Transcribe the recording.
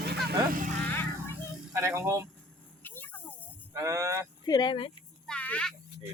ฮะ อันไหนของโฮม อ่า ถือได้ไหม ฟ้า